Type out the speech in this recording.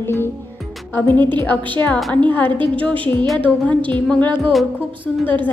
अभिनेत्री अक्षया आणि हार्दिक जोशी या दोघांची मंगळागौर खूप सुंदर झाली.